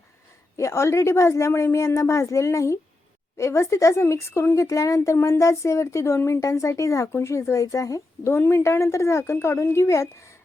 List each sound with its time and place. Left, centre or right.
0.5 s speech: left